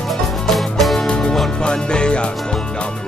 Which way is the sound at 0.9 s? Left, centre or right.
Centre.